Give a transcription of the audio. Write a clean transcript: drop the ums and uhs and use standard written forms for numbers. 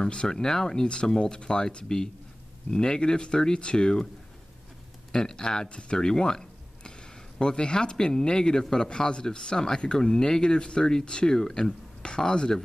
So now it needs to multiply to be negative 32 and add to 31. Well, if they have to be a negative but a positive sum, I could go negative 32 and positive.